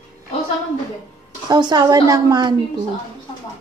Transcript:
Oh, saan ang gabi? Sausawan ng mantu.